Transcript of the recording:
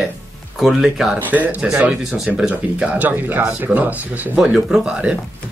Con le carte, cioè soliti sono sempre giochi di carte, Giochi di carte, classico, no? Classico, sì. Voglio provare.